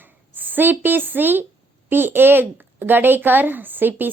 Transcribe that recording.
CPC PA Gadekar, CP.